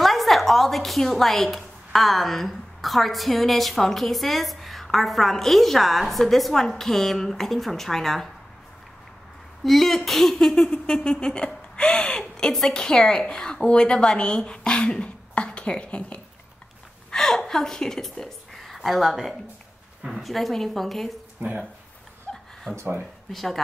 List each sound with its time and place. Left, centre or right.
0.0 s a woman's voice: centre
9.7 s speech: centre
17.1 s a woman's voice: centre
21.4 s speech: right
22.3 s chuckle: centre
23.3 s a woman's voice: centre